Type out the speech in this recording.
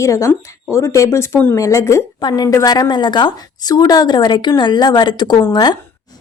சீரகம், 1 table spoon மிளகு, 12 வரமிளகா. சூடாகிற வரைக்கும் நல்லா வறுத்துக்கோங்க.